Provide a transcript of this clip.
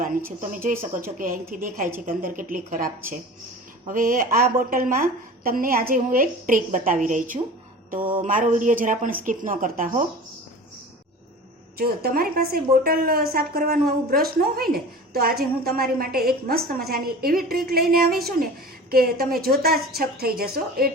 છે. તમે જોઈ શકો છો કે અહીંથી દેખાય છે કે અંદર કેટલી ખરાબ છે. હવે આ બોટલમાં તમને આજે હું એક ટ્રીક બતાવી રહી છું, તો મારો વિડીયો જરા પણ સ્કીપ ન કરતા હો. જો તમારી પાસે બોટલ સાફ કરવાનું આવું બ્રશ ન હોય ને, તો આજે હું તમારી માટે એક મસ્ત મજાની એવી ટ્રીક લઈને આવી છું ને કે તમે જોતા જ છક થઈ જશો. એ.